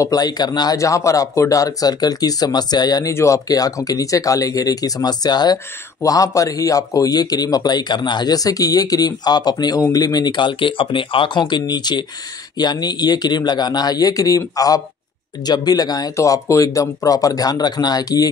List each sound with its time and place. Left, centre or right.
0.1 s speech: left
3.1 s speech: left
3.4 s speech: left
6.0 s speech: left
12.5 s speech: left
15.4 s speech: left
16.2 s speech: left